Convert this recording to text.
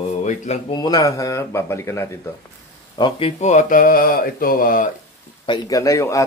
Wait lang po muna ha, babalikan natin to. Okay po, at ito, paiga na yung